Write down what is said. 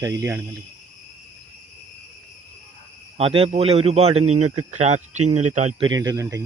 ശൈലിയാണെന്നുണ്ടെങ്കിൽ, അതേപോലെ ഒരുപാട് നിങ്ങൾക്ക് ക്രാഫ്റ്റിങ്ങിൽ താല്പര്യമുണ്ടെന്നുണ്ടെങ്കിൽ.